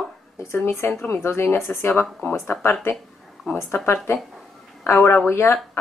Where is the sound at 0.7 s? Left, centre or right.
Left.